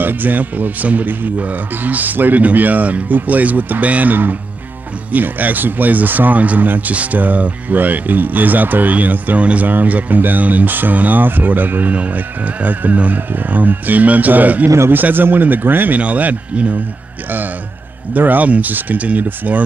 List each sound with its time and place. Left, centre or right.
0.0 s speech: right
16.0 s speech: right
18.1 s speech: right